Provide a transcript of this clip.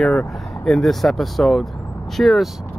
Here in this episode. Cheers.